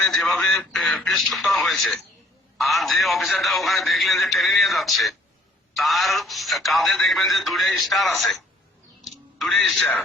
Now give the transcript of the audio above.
যেভাবে পেশ করা হয়েছে, আর যে অফিসারটা ওখানে দেখলেন যে টেনে নিয়ে যাচ্ছে, তার কাঁধে দেখবেন যে দুটো স্টার আছে, দুটো স্টার।